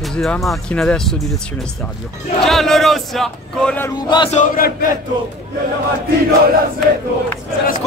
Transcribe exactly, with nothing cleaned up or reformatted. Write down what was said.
Così la macchina adesso direzione stadio. Giallo rossa con la lupa sopra il petto, io avanti non la smetto. Se la